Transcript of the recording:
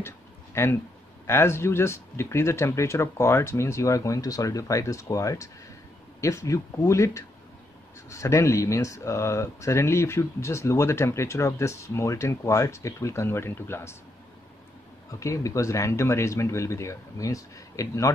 And as you just decrease the temperature of quartz, means you are going to solidify this quartz. If you cool it suddenly, means suddenly if you just lower the temperature of this molten quartz, it will convert into glass. Okay, because random arrangement will be there, means it not.